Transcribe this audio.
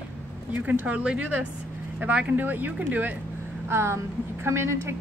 You can totally do this. If I can do it, you can do it. You come in and take